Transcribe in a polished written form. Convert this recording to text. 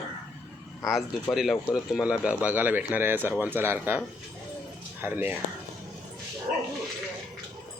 आज दुपारी लवकरच तुम्हाला बघायला भेटणार आहे सर्वांचा लाडका हरण्या.